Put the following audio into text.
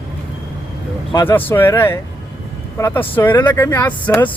माझा सोयरा आहे, पण आता सोयऱ्याला काही मी आज सहज.